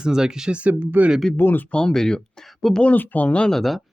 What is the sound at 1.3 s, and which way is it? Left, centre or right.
Speech, left.